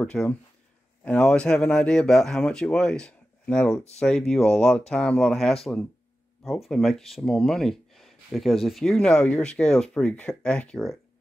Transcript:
To them, and always have an idea about how much it weighs, and that'll save you a lot of time, a lot of hassle, and hopefully make you some more money, because if you know your scale's pretty accurate,